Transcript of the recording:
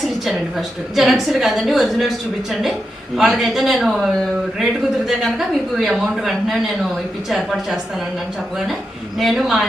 ఇచ్చానండి ఫస్ట్. జెరాక్స్లు కాదండి, ఒరిజినల్స్ చూపించండి. వాళ్ళకైతే నేను రేటు కుదిరితే కనుక మీకు అమౌంట్ వెంటనే నేను ఇప్పించి ఏర్పాటు చేస్తానండి అని చెప్పగానే నేను మా